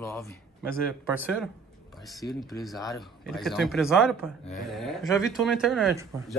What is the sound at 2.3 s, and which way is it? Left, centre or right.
A man's voice, centre.